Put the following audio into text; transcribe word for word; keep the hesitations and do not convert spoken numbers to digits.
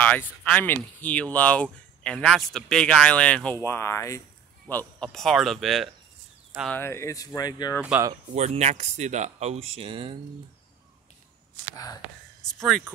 Guys, I'm in Hilo, and that's the big island in Hawaii. Well, a part of it. Uh, it's regular, but we're next to the ocean. Uh, it's pretty cool.